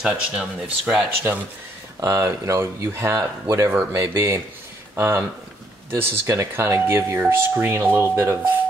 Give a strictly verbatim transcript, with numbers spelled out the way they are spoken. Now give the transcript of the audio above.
Touched them, they've scratched them, uh, you know, you have whatever it may be. Um, this is gonna kinda give your screen a little bit of